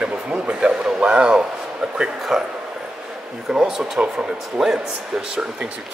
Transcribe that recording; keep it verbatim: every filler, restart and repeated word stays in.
Of movement that would allow a quick cut. Right? You can also tell from its lengths, there's certain things you